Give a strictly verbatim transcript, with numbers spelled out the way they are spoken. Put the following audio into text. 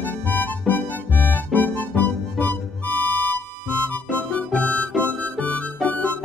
(no speech)